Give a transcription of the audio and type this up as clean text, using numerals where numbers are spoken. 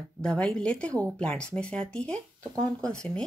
दवाई लेते हो वो प्लांट्स में से आती है, तो कौन कौन से में?